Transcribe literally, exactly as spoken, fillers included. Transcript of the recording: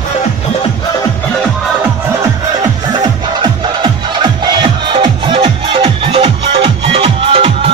(no speech)